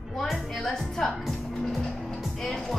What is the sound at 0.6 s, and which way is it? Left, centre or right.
Music, centre.